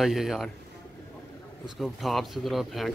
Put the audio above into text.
ये यार, उसको ठाप से ज़रा फेंक।